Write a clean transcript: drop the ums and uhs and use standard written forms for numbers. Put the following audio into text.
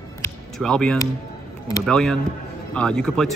2 Albion, 1 Rebellion. You could play